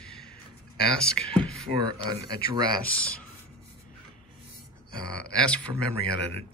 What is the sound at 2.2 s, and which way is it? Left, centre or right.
Speech, centre.